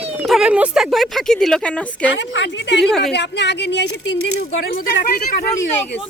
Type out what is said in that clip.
তবে মোস্তাক ভাই ফাঁকি দিল কেন আজকে? আরে ফাটিয়ে দেয়নি ভাবি, আপনি আগে নিয়ে এসে 3 দিন ঘরের মধ্যে রাখলে তো কাঁঠালি হয়ে গেছে।